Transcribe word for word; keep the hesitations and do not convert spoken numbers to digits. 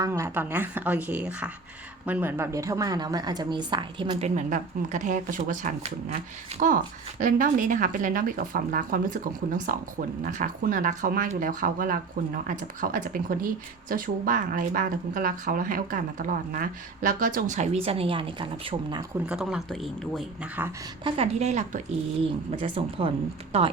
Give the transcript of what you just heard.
แล้วตอนเนี้ย โอเคค่ะ มันเหมือนแบบเดี๋ยวถ้ามาเนาะมันอาจจะมีสายที่มันเป็นเหมือนแบบกระแทกประชดประชันคุณนะ ก็ random นี้นะคะเป็น random เกี่ยวกับความรักความรู้สึกของคุณทั้งสองคนนะคะ คุณน่ะรักเขามากอยู่แล้วเขาก็รักคุณเนาะอาจจะเขาอาจจะเป็นคนที่เจ้าชู้บ้างอะไรบ้างแต่คุณก็รักเขาแล้วให้โอกาสมาตลอดนะ แล้วก็จงใช้วิจารณญาณในการรับชมนะ คุณก็ต้องรักตัวเองด้วยนะคะ ถ้าการที่ได้รักตัวเองมันจะส่งผลต่อ